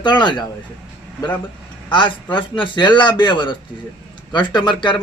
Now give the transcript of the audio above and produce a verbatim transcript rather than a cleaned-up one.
ત્રણ જ આવે છે, બરાબર? આ પ્રશ્ન છેલ્લા બે વર્ષથી છે. Customer care.